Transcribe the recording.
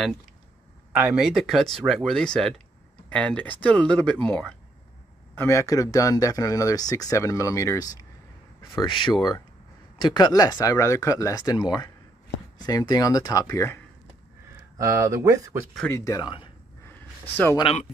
And I made the cuts right where they said, and still a little bit more. I mean, I could have done definitely another 6-7 millimeters for sure. To cut less, I'd rather cut less than more. Same thing on the top here. The width was pretty dead on. So what I'm